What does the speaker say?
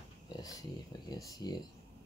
Let's see if I can see it.